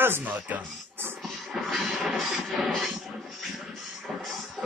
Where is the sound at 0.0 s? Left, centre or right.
Right.